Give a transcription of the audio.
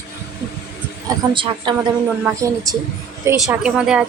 এখন শাকটার মধ্যে আমি নুন মাখিয়ে নিচ্ছি। তো এই শাকের মধ্যে।